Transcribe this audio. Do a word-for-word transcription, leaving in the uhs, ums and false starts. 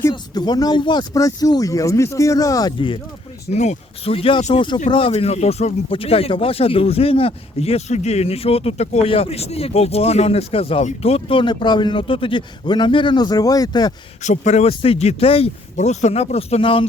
Вона у вас працює в міській раді. Ну, суддя того, що правильно, то що, почекайте, ваша дружина є суддєю, нічого тут такого я Прийшли як батьки. Поганого не сказав. То, то неправильно, то тоді ви намірено зриваєте, щоб перевести дітей просто-напросто на.